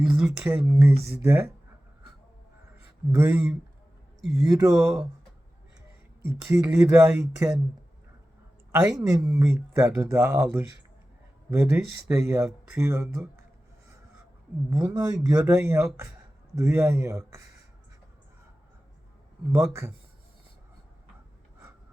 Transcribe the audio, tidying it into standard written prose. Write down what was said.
Ülkemizde böyle euro 2 lirayken aynı miktarda alışveriş de yapıyorduk. Bunu gören yok, duyan yok. Bakın.